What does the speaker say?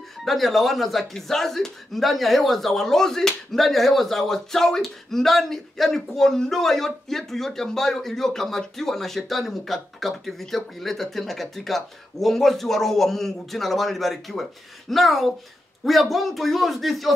Ndani ya lawana za kizazi, ndani ya hewa za walozi, ndani ya hewa za wachawi, ndani, yani kuondoa yetu yote ambayo iliyokamatiwa na shetani mkaptivite, kuileta tena katika uongozi wa Roho wa Mungu. Jina la Bwana libarikiwe. Now we are going to use this.